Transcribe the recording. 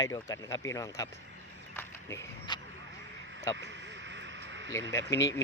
เดียวกันครับพี่น้องครับ นี่ ครับ เล่นแบบมินิ